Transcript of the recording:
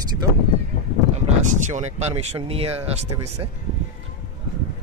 আমরা আসছি, অনেক পারমিশন নিয়ে আসতে হয়েছে।